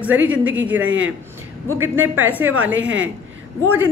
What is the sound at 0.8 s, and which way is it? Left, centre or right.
Speech, right.